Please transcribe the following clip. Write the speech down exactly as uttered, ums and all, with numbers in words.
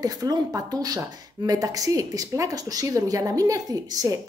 Τεφλόν πατούσα μεταξύ της πλάκας του σίδερου για να μην έρθει σε